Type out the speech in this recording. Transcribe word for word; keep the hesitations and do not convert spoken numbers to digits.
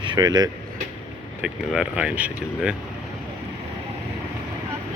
Şöyle tekneler aynı şekilde.